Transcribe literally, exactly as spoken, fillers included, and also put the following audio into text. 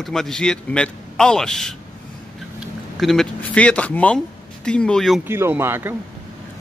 Geautomatiseerd met alles. We kunnen met veertig man tien miljoen kilo maken.